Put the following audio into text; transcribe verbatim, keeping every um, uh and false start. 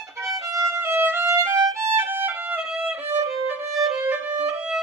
(no speech)